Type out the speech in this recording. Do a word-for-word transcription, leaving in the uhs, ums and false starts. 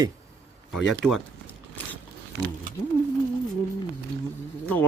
ขออนุญาตจวด อืม